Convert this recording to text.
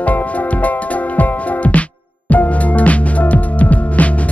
(no speech)